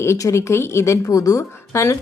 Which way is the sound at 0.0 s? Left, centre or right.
Left.